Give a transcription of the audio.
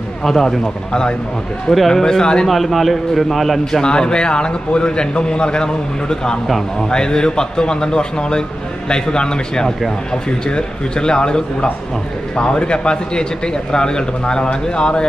അതാദ്യം നോക്കണം. അതാദ്യം നോക്കണം. ഒരു 3 4 4 ഒരു 4 5 4 പേരാണെങ്കിൽ പോലും ഒരു 2-3 ആൾക്കാർ നമ്മൾ മുന്നോട്ട് കാണണം. അതായത് ഒരു 10-12 വർഷം നമ്മൾ ലൈഫ് കാണുന്ന മെഷീനാണ്. അപ്പോൾ ഫ്യൂച്ചറിലെ ആളുകൾ കൂടാം. അപ്പോൾ ആ ഒരു കപ്പാസിറ്റി വെച്ചിട്ട് എത്ര ആളുകളുണ്ട്, ഇപ്പോൾ 4 ആളാണെങ്കിൽ 6